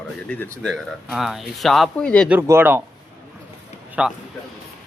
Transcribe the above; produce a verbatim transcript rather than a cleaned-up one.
అవన్నీ తెలిసిందే కదా. ఆ, ఈ షాపు ఇది ఎదురు గోడం షా.